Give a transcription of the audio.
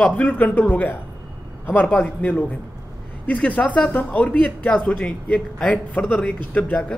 Absolute control हो गया, हमारे पास इतने लोग हैं। इसके साथ साथ हम और भी एक क्या सोचें, एक फर्दर एक स्टेप जाकर।